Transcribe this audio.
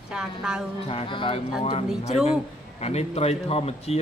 ឆាក្តៅ ឆាក្តៅមាន់ ជំនីជ្រូក អានេះត្រីធម្មជាតិ។